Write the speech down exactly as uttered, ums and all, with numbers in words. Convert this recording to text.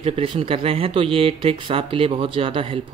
Preparation कर रहे हैं तो ये ट्रिक्स आपके लिए बहुत ज़्यादा हेल्पफुल।